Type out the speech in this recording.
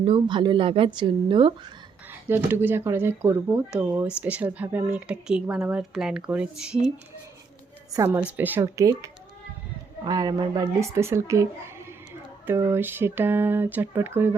ভালো লাগার জন্য যতটুকু যা করা যায় করব। তো স্পেশালভাবে আমি একটা কেক বানাবার প্ল্যান করেছি, summer special cake আর আমার birthday special cake. তো সেটা চটপট করে।